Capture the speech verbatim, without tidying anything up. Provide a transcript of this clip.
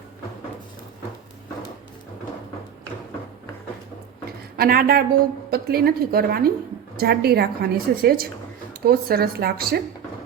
અને આ દાળ બહુ પતલી નથી કરવાની, જાડી રાખવાની છે સેજ, તો જ સરસ લાગશે.